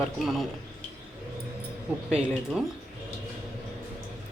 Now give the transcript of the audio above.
వరకు మనం ఉప్పు వేయలేదు.